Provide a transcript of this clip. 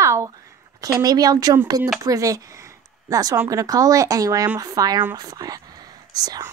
Okay, maybe I'll jump in the privy. That's what I'm going to call it. Anyway, I'm a fire, I'm a fire. So.